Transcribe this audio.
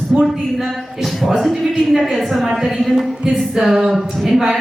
ಸ್ಫೂರ್ತಿಯಿಂದ, ಎಷ್ಟು ಪಾಸಿಟಿವಿಟಿಯಿಂದ ಕೆಲಸ ಮಾಡ್ತಾರೆ. Even his environment.